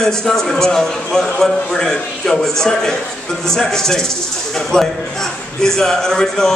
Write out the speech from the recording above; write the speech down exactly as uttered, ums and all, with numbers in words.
To start with, well, what, what we're going to go with second, but the second thing we're going to play is uh, an original.